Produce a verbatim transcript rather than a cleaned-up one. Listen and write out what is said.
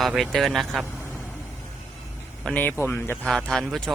เวเตอร์นะครับ วันนี้ผมจะพาท่านผู้ชม